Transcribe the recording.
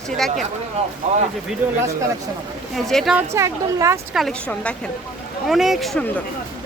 দেখেন। এই যে ভিডিও লাস্ট কালেকশন। এই যে এটা হচ্ছে একদম লাস্ট কালেকশন, দেখেন অনেক সুন্দর।